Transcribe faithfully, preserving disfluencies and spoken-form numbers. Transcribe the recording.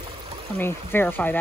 Let me verify that.